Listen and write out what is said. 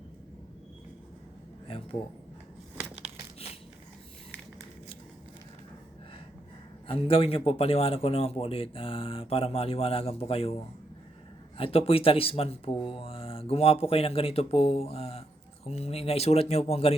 Ayan po. Ang gawin nyo po, paliwanag ko naman po ulit para maliwanagan po kayo. Ito po yung talisman po. Gumawa po kayo ng ganito po. Kung naisulat nyo po ang ganito.